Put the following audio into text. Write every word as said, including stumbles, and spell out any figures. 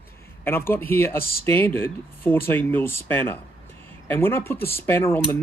And I've got here a standard fourteen mil spanner. And when I put the spanner on the